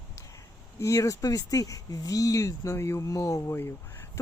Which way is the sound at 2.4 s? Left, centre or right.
Left.